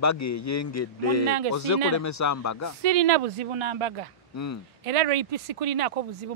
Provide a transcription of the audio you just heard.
Mbaga eyengedde. Munnange, ozze kulemesa mbaga. Sirina buzibu na mbaga. Era rape sikulinaako buzibu.